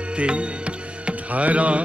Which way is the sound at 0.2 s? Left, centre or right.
Right.